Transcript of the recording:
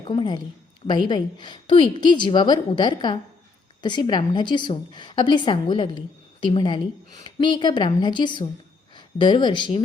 म्हणाली, बाई बाई, तू इतकी जीवावर उदार का? तशी ब्राह्मणाची सून आपली सांगू लागली. ती म्हणाली, मी एका ब्राह्मणाची सून. दरवर्षी.